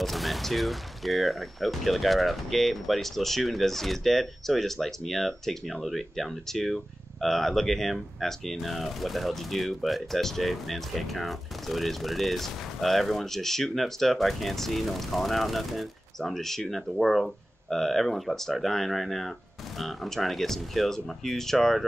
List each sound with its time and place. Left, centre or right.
0.0 s speech: centre